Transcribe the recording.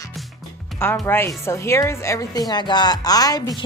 All right, so here is everything I got. I became